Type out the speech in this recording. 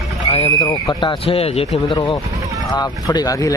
અહીંયા મિત્રો કટા છે, જેથી મિત્રો આ થોડીક આગી.